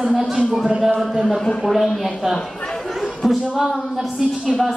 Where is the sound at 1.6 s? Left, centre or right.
Centre.